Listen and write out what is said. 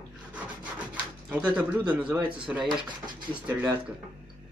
Вот это блюдо называется сыроежка и стерлядка.